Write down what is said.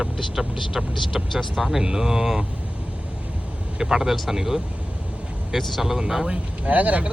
Disturb disturb disturb చేస్తా నిన్ను. ఈ పాట తెలుసా నీకు? ఏసీ చల్లగుందా?